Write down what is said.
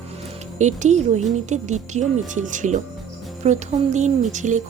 এটি রোহিণীতে দ্বিতীয় মিছিল ছিল। প্রথম দিন মিছিলে।